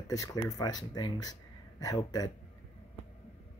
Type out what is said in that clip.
This clarifies some things. I hope that.